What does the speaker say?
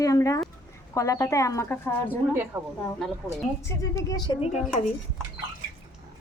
আমরা কলা পাতায় আম মাখা খাওয়ার জন্য। খাবো, নাহলে পড়ে। মুখছে যেদিকে সেদিকে খাবি।